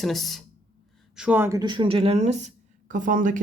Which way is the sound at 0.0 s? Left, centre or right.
Centre.